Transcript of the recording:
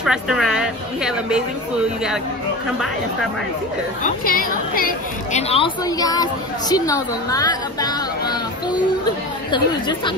Restaurant. We have amazing food. You gotta come by and stop by and see us. Okay. And also, you guys, she knows a lot about food because we were just talking.